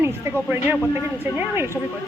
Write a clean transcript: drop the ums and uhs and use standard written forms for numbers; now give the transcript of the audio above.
নিচ থেকে ওপরে নিয়ে, ওপর থেকে নিচে নিয়ে, আমি এইসবই করছি।